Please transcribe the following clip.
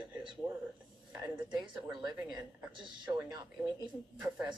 In His Word. And the days that we're living in are just showing up. I mean, even Professor.